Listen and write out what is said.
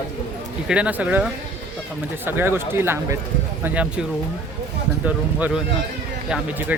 इकडे ना सगळं म्हणजे सगळ्या गोष्टी लांब आहेत. म्हणजे आमची रूम, नंतर रूमवरून ते आम्ही जिकडे.